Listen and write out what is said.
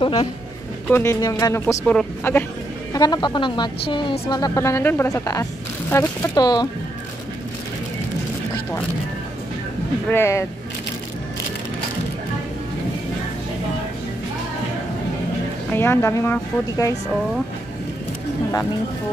Na kunin yung ano, posporo. Agay, naghanap ako ng matches. Wala pala, nandun pala sa taas. Pala gusto ko to. Ito. Bread. Ayan, dami mga food guys, oh. Ang daming food.